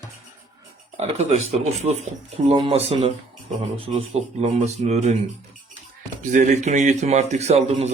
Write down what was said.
Arkadaşlar, osiloskop kullanmasını, bakın osiloskop kullanmasını öğrenin. Biz elektronik eğitim artık aldığımız